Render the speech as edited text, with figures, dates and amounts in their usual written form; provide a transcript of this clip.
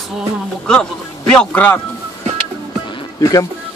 Белград. You come?